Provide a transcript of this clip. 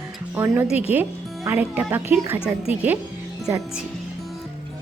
অন্যদিকে আরেকটা পাখির খাঁচার দিকে যাচ্ছি।